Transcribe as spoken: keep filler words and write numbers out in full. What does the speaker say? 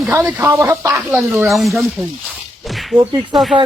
খালি খাওয়া তাক লাগলো এমন খালি খাই। রফিক চাচা।